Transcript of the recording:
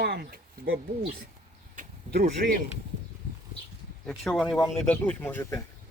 Мам, бабусь, дружин. Якщо вони вам не дадуть, можете.